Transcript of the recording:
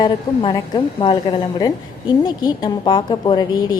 எல்லாருக்கும் வணக்கம், வாழ்க வளமுடன். இன்றைக்கி நம்ம பார்க்க போகிற வீடியோ.